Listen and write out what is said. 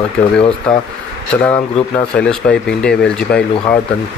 વ્યવસ્થા જલારામ ગ્રુપના શૈલેષભાઈ ભીંડે, વેલજીભાઈ લુહાર.